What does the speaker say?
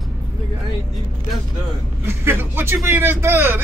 Nigga, I ain't you, that's done. What you mean it's done?